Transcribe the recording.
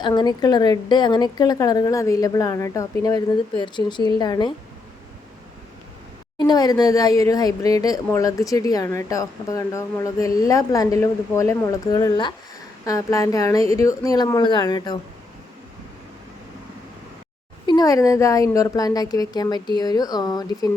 അങ്ങനെയൊക്കെയുള്ള റെഡ്, അങ്ങനെയൊക്കെയുള്ള കളറുകൾ അവൈലബിൾ ആണ് കേട്ടോ. പിന്നെ വരുന്നത് പേർഷ്യൻ ഷീൽഡാണ്. പിന്നെ വരുന്നത് ഈ ഒരു ഹൈബ്രിഡ് മുളക് ചെടിയാണ് കേട്ടോ. അപ്പോൾ കണ്ടോ, മുളക് എല്ലാ പ്ലാന്റിലും ഇതുപോലെ മുളകുകളുള്ള പ്ലാന്റാണ്. ഒരു നീളം മുളകാണ് കേട്ടോ. പിന്നെ വരുന്നത് ആ ഇൻഡോർ പ്ലാന്റ് ആക്കി വെക്കാൻ പറ്റിയ ഒരു ടിഫിൻ.